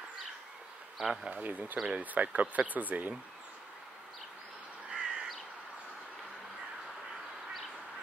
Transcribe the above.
Aha, hier sind schon wieder die zwei Köpfe zu sehen.